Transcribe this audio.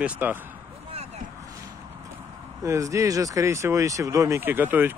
Местах. Здесь же, скорее всего, если в домике готовить.